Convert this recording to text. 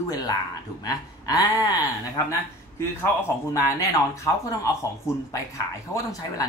เวลาถูกไหม นะครับนะคือเขาเอาของคุณมาแน่นอนเขาก็ต้องเอาของคุณไปขายเขาก็ต้องใช้เวลา